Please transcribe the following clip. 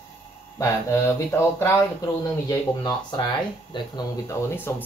បាទវីដេអូក្រោយលោកគ្រូនឹងនិយាយបំណកស្រាយដែលក្នុងវីដេអូនេះសូម។